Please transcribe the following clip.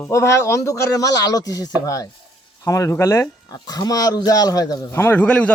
ও ভাই, অন্ধকারের মাল আলোতে এসেছে ভাই। খামারে ঢুকালে খামার উজাল হয়ে যাবে ভাই। খামারে ঢুকালে উজাল।